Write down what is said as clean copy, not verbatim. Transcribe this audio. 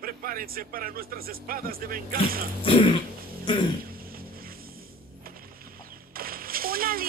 Prepárense para nuestras espadas de venganza. Una.